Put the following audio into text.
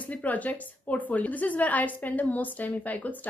Projects, portfolio. This is where I spend the most time if I could start.